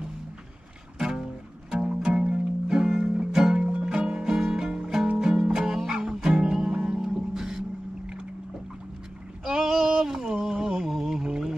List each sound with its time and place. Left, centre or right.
0.9 s music: centre
2.0 s music: centre
9.4 s a sound: centre
9.8 s music: centre